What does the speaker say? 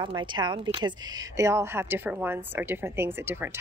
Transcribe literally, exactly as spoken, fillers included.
My town because they all have different ones or different things at different times.